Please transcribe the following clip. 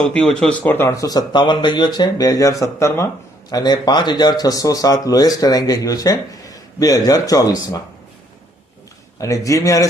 સૌથી ઓછો સ્કોર 357 રહ્યો છે 2017માં અને 5607 લોએસ્ટ રેન્ક રહ્યો છે 2024માં. અને જીએમઈઆરએસ.